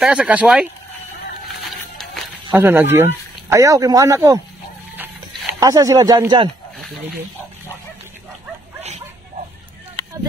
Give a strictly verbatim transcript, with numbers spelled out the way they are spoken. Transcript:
Taga sa Kasway? Asa nagyan? Ayaw kay mo anak ko. Asa sila dyan dyan?